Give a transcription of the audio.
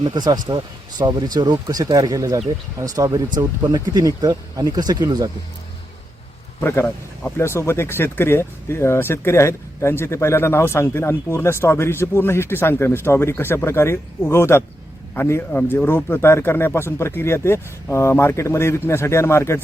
कसं असतं, स्ट्रॉबेरीचे रोप कसे तयार केले जाते आणि स्ट्रॉबेरीचं उत्पन्न किती निघतं आणि कसं केलं जाते प्रकार आहे. आपल्यासोबत एक शेतकरी आहे, ते शेतकरी आहेत, त्यांचे ते पहिल्यांदा नाव सांगतील आणि पूर्ण स्ट्रॉबेरीची पूर्ण हिस्ट्री सांगतील, म्हणजे स्ट्रॉबेरी कशा प्रकारे उगवतात आणि म्हणजे रोप तयार करण्यापासून प्रक्रिया ते मार्केटमध्ये विकण्यासाठी आणि मार्केट.